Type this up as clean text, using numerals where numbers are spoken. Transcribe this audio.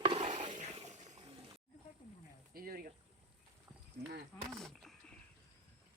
இது வரைக்கும்.